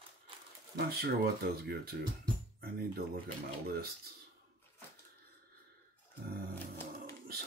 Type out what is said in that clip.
Not sure what those go to. I need to look at my lists. So